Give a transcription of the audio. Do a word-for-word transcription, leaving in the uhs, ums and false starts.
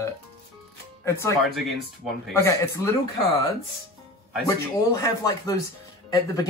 It's like Cards Against One Piece. Okay, it's little cards, which I see. all have like those at the beginning.